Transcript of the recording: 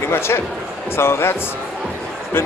Much it. So that's been